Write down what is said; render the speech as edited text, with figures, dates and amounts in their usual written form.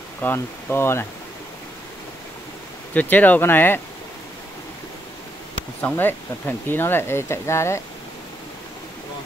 Con to này. Chưa chết đâu con này ấy. Còn sống đấy, cẩn thận tí nó lại chạy ra đấy.